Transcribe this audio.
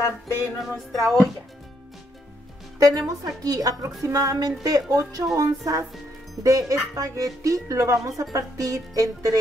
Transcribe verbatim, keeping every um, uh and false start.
Sartén o nuestra olla. Tenemos aquí aproximadamente ocho onzas de espagueti. Lo vamos a partir en tres.